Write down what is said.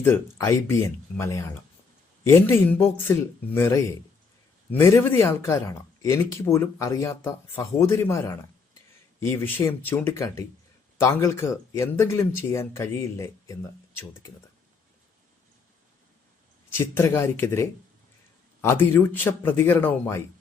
ഇത് IBN Malayalam. എന്റെ ഇൻബോക്സിൽ നിറയെ നിരവധി ആൾക്കാരാണ്, എനിക്ക് പോലും അറിയാത്ത സഹോദരിമാരാണ് ഈ വിഷയം ചൂണ്ടിക്കാട്ടി താങ്കൾക്ക് എന്തെങ്കിലും ചെയ്യാൻ കഴിയില്ലേ എന്ന് ചോദിക്കുന്നത്. ചിത്രകാരിക്കെതിരെ അതിരൂക്ഷ പ്രതികരണവുമായി.